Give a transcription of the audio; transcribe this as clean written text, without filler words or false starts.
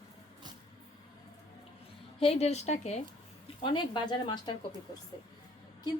এই ড্রেসটাকে অনেক বাজারে মাস্টার কপি করছে, কিন্তু।